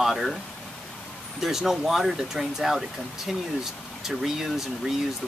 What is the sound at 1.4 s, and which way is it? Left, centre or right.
Speech, centre.